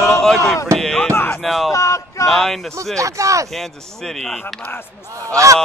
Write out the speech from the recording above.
Little ugly for the A's. It is now 9-6, Kansas City.